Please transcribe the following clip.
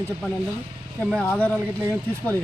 చెప్పాను. అంటే మేము ఆధారాలు ఇట్లా ఏం తీసుకోలేదు.